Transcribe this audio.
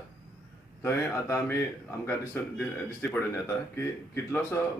थंय आतां आमकां दिश्टी पडून येता की कितलोसो.